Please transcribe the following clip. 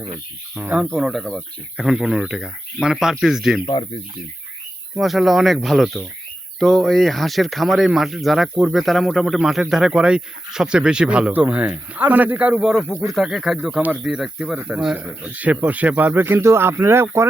পাইছি। এখন 15 টাকা পাচ্ছি। এখন 15 টাকা, মানে পার পিস ডিম। পার পিস ডিম। মাশাআল্লাহ, অনেক ভালো। তো তো এই হাঁসের খামারে মাঠ যারা করবে তারা মোটামুটি মাঠের ধারে করাই সবচেয়ে বেশি ভালো। উত্তম, হ্যাঁ। আর যদি কারো বড় পুকুর থাকে, খাদ্য খামার দিয়ে রাখতে পারে, তাহলে সে পারবে, কিন্তু আপনারা করেন।